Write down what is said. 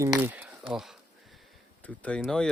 O, tutaj no.